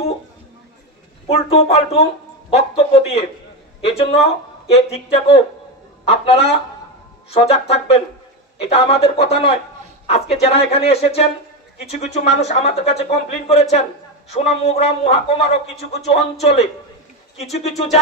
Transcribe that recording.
উল্টু পাল্টু বক্তব্য দিয়ে। এজন্য এই দিকটাকেও আপনারা সজাগ থাকবেন। এটা আমাদের কথা নয়। আজকে যারা এখানে এসেছেন, কিছু কিছু মানুষ আমাদের কাছে কমপ্লেন করেছেন, সোনামুড়া মহকুমারও কিছু কিছু অঞ্চলে কিছু কিছু।